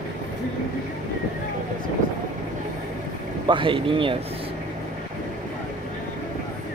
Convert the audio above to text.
Barreirinhas.